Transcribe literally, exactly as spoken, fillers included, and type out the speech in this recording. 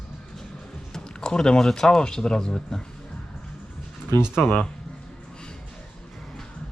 Kurde, może całość od razu wytnę. Flintstona.